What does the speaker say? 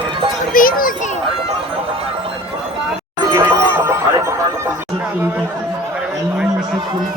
ছবি তুলছে। 20 টাকা, অ্যালুমিনিয়াম 20।